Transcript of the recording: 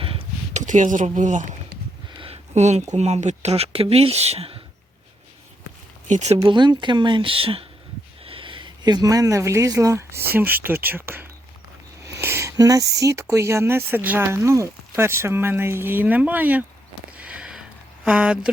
Тут я зробила лунку, мабуть, трошки більше. І цибулинки менше. І в мене влізло 7 штучок. На сітку я не саджаю. Ну, перше, в мене її немає. А